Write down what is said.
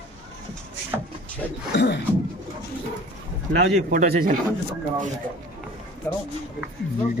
लाओ जी photo session.